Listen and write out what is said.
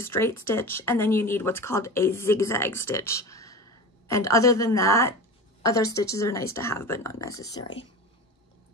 Straight stitch, and then you need what's called a zigzag stitch. And other than that, other stitches are nice to have, but not necessary.